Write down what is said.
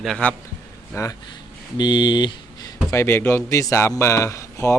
นะครับนะ มี ไฟเบรกดวงที่ 3 มาพร้อม